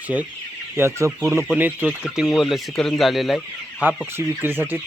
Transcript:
आहे. याचं पूर्णपणे चोच कटिंग व लसीकरण झालेलं आहे. हा पक्षी विक्रीसाठी.